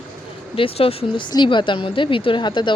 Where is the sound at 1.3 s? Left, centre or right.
Left.